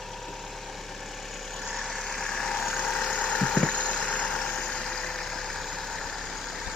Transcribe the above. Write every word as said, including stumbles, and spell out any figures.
(no speech)